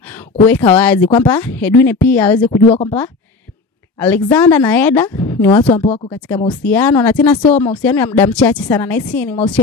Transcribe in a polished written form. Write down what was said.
Kuweka wazi kwamba Edwin pia aweze kujua kwamba Alexander na Eda ni watu ambao wako katika mahusiano, na tena sio mahusiano ya muda mchache sana, na hisi ni mahusiano.